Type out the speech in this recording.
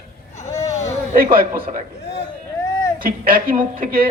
এই কয়েক বছর আগে। ঠিক একই মুখ থেকে।